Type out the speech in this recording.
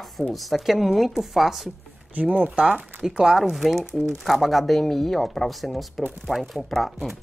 Isso aqui é muito fácil de montar e, claro, vem o cabo HDMI, ó, para você não se preocupar em comprar um.